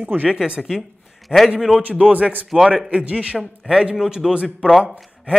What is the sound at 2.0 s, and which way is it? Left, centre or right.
Speech, right.